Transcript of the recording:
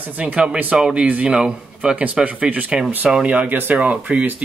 Licensing company, so all these, you know, fucking special features came from Sony. I guess they're on the previous